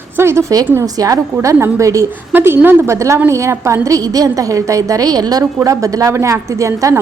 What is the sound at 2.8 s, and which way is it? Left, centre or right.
A woman's voice, right.